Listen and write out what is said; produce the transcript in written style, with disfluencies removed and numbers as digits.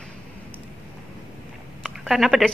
Karena pedas.